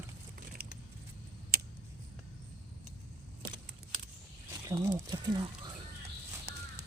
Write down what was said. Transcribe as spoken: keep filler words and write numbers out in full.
ละโงกจ้ะพี่น้อง